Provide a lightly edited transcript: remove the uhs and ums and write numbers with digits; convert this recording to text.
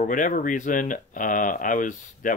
For whatever reason, that